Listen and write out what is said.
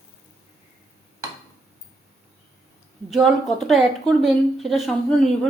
জল কতটা অ্যাড করবেন সেটা সম্পূর্ণ নির্ভর।